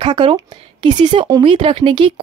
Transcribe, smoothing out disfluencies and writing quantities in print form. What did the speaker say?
करो, किसी से उम्मीद रखने की।